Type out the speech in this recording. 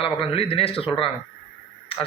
பார்க்கலாம்னு சொல்லி தினேஷ்ட சொல்கிறாங்க.